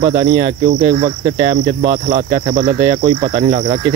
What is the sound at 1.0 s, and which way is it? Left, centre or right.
Cricket, centre.